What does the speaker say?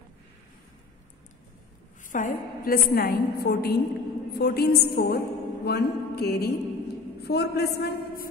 5 plus 9 14, 14 4, 1 carry, 4 plus 1.